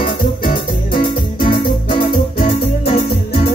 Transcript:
Machuca el chile, machuca, machuca el chile, chile.